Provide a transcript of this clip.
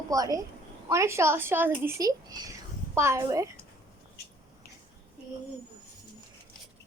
পরে অনেক সহজ সহজ দিছি, পারবে।